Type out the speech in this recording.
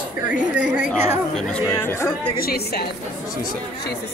Or anything right now. Oh, goodness gracious. Oh, she's sad. She's sad. She's.